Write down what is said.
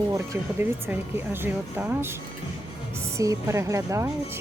Тортів. Подивіться, який ажіотаж. Всі переглядають.